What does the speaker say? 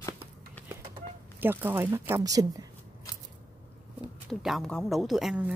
Cho coi mất công xin. Tôi trồng còn không đủ tôi ăn nữa.